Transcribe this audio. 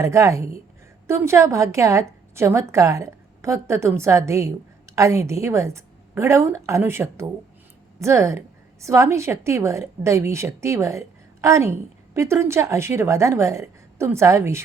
आहे. तुमच्या भाग्यात चमत्कार फक्त तुमचा देव आणि देवच घडवून आणू शकतो. जर स्वामी शक्तीवर, दैवी शक्तीवर आणि पितृंच्या आशीर्वादांवर तुमचा विश्वास.